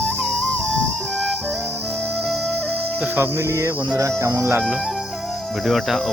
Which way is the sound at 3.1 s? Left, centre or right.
Right.